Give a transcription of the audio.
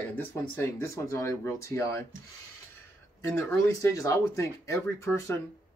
And this one's saying this one's not a real TI. In the early stages, I would think every person